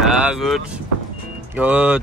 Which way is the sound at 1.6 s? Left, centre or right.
Centre.